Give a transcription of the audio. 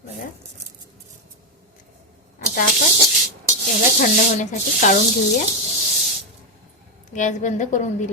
बघा, आता आपण याला थंड होण्यासाठी काढून घेऊया. गॅस बंद करून दिला.